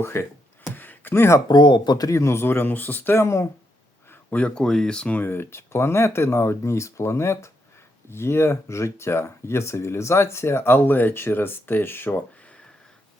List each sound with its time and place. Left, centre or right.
0.0 s speech: left
0.8 s a sound: left
1.5 s speech: left
2.0 s speech: left
3.2 s speech: left
4.1 s a sound: left
4.6 s speech: centre
5.2 s speech: left